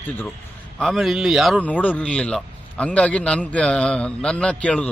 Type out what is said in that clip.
ಇದ್ರು. ಆಮೇಲೆ ಇಲ್ಲಿ ಯಾರೂ ನೋಡೋರಿರಲಿಲ್ಲ. ಹಂಗಾಗಿ ನನ್ನ ಕೇಳಿದ್ರು.